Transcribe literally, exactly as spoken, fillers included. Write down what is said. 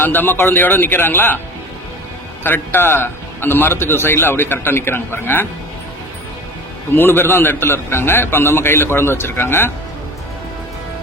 அந்த அம்மா குழந்தையோட நிக்கிறாங்களா? கரெக்டா அந்த மரத்துக்கு சைடில் அப்படியே கரெக்டாக நிக்கிறாங்க பாருங்க. இப்போ மூணு பேர் தான் அந்த இடத்துல இருக்கிறாங்க. இப்போ அந்த அம்மா கையில் குழந்தை வச்சிருக்காங்க.